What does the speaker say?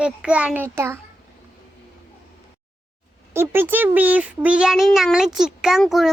വെക്കുകയാണ് കേട്ടോ. ഇപ്പിച്ച് ബീഫ് ബിരിയാണി, ഞങ്ങൾ ചിക്കൻ.